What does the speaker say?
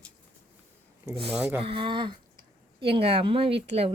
இந்த மாங்காய். எங்கள் அம்மா வீட்டில்.